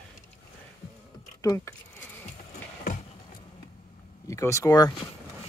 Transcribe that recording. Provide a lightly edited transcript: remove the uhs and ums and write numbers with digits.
Dunk. EcoScore.